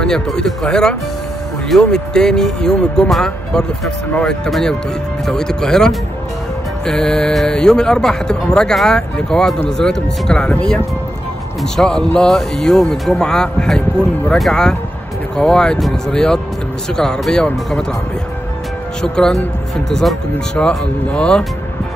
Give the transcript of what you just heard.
8 بتوقيت القاهرة، واليوم الثاني يوم الجمعة برضه في نفس الموعد 8 بتوقيت القاهرة. يوم الأربعاء هتبقى مراجعة لقواعد ونظريات الموسيقى العالمية. إن شاء الله يوم الجمعة هيكون مراجعة لقواعد ونظريات الموسيقى العربية والمقامات العربية. شكرا، في انتظاركم إن شاء الله.